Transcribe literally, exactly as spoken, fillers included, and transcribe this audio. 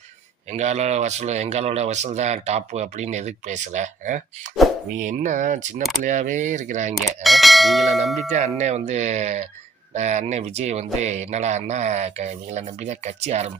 எங்களோட வசூல் எங்களோட வசூல் தான் டாப்பு அப்படின்னு எதுக்கு பேசுகிற? இவங்க என்ன சின்ன பிள்ளையாவே இருக்கிறாங்க. இவங்கள நம்பித்தான் அண்ணன் வந்து அண்ணன் விஜய் வந்து என்னடான்னா க இவங்கள நம்பி தான் கட்சி ஆரம்பிச்சார்.